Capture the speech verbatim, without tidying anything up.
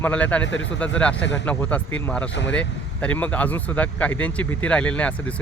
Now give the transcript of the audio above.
म्हणालेत आणि तरीसुद्धा जर अशा घटना होत असतील महाराष्ट्रामध्ये, तरी मग अजूनसुद्धा कायद्यांची भीती राहिलेली नाही असं दिसून.